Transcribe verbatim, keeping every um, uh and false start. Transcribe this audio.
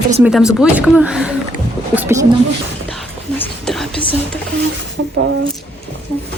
Зараз ми йдемо за булочками. Успіхів нам. Так, у нас тут трапеза така. Опа.